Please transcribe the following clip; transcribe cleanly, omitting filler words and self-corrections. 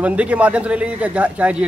बंदी के माध्यम से ले लीजिए, चाहे।